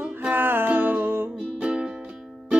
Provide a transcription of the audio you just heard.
How.